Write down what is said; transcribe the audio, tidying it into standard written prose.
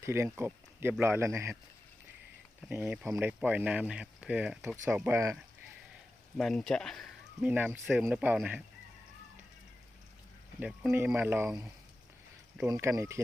ที่เลี้ยงกบเรียบร้อยแล้วนะครับ ตอนนี้ผมได้ปล่อยน้ำนะครับ เพื่อทดสอบว่า มันจะ มีน้ำซึมหรือเปล่านะครับ เดี๋ยวพรุ่งนี้มาลอง ลุ้นกันอีกที